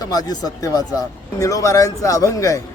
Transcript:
माझी सत्यवाचा निळोबारायांचा अभंग आहे.